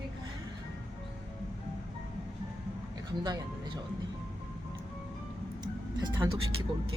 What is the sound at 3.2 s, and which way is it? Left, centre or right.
Speech, centre.